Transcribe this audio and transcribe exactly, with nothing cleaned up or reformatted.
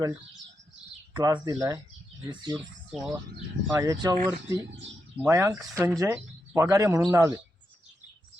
Class दिला आहे, received for. हा, याच्यावरती मयांक संजय पगारे म्हणून नाव आहे.